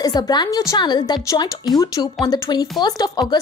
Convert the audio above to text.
Is a brand new channel that joined YouTube on the 21st of August.